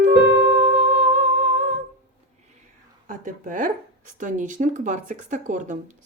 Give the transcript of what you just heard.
А тепер з тонічним квартсекстакордом.